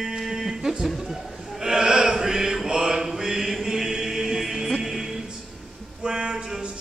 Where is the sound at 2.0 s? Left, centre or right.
Centre.